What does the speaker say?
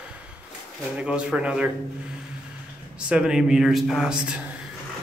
And it goes for another 7-8 meters past.